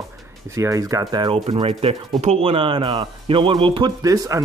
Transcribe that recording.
You see how he's got that open right there? We'll put one on, you know what? We'll put this on